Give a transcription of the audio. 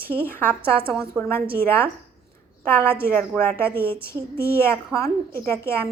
Half চা চামচ পরিমাণ জিরা, টালা জিরার গুঁড়াটা দিয়েছি। দিয়ে এখন এটাকে আমি